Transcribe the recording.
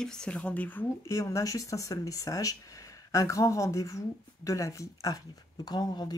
C'est le rendez-vous et on a juste un seul message. Un grand rendez-vous de la vie arrive. Le grand rendez-vous.